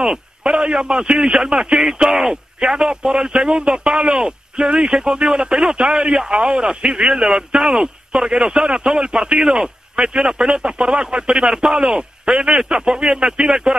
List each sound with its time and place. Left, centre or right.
0.4 s a man's voice: right